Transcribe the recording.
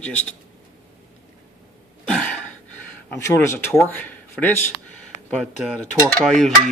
Just, I'm sure there's a torque for this, but the torque I usually